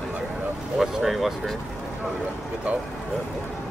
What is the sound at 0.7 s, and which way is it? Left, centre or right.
Speech, centre.